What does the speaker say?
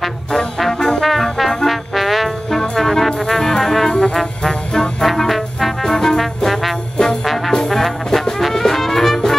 (no speech)